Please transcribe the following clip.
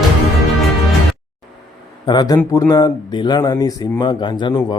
રાધનપુરના દેલાણાની સીમમાં ગાંજાનું.